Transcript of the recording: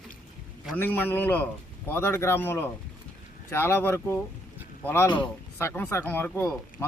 తొండంగి మండలంలో కోదాడ గ్రామంలో చాలా వరకు పొలాలు సగం సగం వరకు.